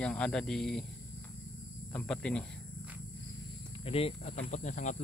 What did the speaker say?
Yang ada di tempat ini. Jadi tempatnya sangat.